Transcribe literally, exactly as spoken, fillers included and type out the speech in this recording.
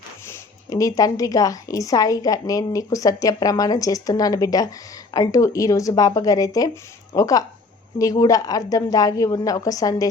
నీ తండ్రిగా, ఈ సాయిగా నేను నీకు సత్య ప్రమాణం చేస్తున్నాను బిడ్డ అంటూ ఈరోజు బాబాగారైతే ఒక నిగూఢ అర్థం దాగి ఉన్న ఒక సందేశం.